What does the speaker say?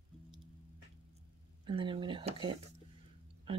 And then I'm going to hook it.